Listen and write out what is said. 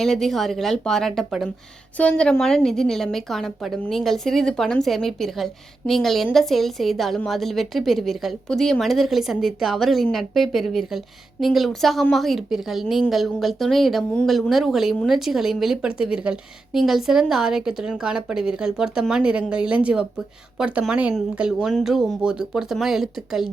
மேலதிகாரிகளால் பாராட்டப்படும். சுதந்திரமான நிதி நிலைமை காணப்படும். நீங்கள் சிறிது பணம் சேமிப்பீர்கள். நீங்கள் எந்த செயல் செய்தாலும் அதில் வெற்றி பெறுவீர்கள். புதிய மனிதர்களை சந்தித்து அவர்களின் நட்பை பெறுவீர்கள். நீங்கள் உற்சாகமாக இருப்பீர்கள். நீங்கள் உங்கள் துணையிடம் உங்கள் உணர்வுகளையும் உணர்ச்சிகளையும் வெளிப்படுத்துவீர்கள். நீங்கள் சிறந்த ஆரோக்கியத்துடன் காணப்படுவீர்கள். பொருத்தமான நிறங்கள் இளஞ்சிவப்பு. பொருத்தமான எண்கள் 1, 9. பொருத்தமான எழுத்துக்கள்.